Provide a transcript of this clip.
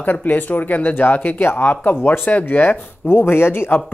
Play store के अंदर जाके कि आपका व्हाट्सएप जो है वो भैया जी अप।